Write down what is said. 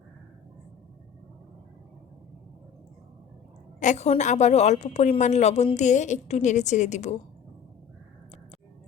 এখন আবারও অল্প পরিমাণ লবণ দিয়ে একটু নেড়ে চেড়ে দিব।